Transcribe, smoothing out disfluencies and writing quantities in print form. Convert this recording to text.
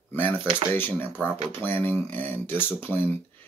Manifestation and proper planning and discipline.